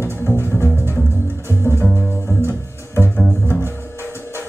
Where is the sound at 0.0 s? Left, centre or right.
Left.